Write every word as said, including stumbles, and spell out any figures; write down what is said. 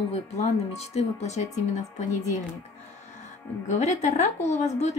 Новые планы, мечты воплощать именно в понедельник. Говорит оракул, у вас будет